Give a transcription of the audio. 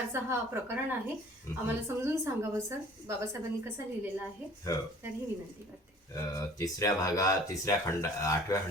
हा प्रकरण आहे, आम्हाला समजून सांगावं सर, बाबासाहेबांनी कसा लिहिलेला आहे. हो. तर ही विनंती करते. तिसऱ्या भागात, तिसऱ्या खंड, आठव्या.